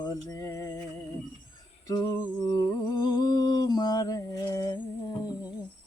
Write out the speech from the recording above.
তোমাৰে।